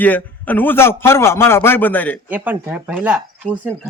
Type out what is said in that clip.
અને હું જાઉં ફરવા મારા ભાઈ બંધાઈ રે. એ પણ પહેલા તું છે ને.